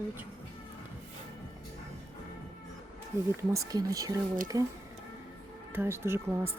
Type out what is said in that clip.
І від Moschino черевики. Теж дуже класно.